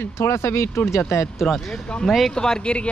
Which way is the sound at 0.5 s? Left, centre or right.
Left.